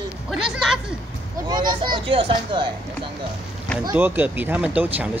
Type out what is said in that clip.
我觉得是拿子。我觉得有三个哎，有三个。很多个比他们都强的。